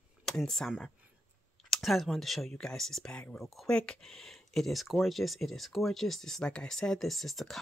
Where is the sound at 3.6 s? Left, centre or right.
Centre.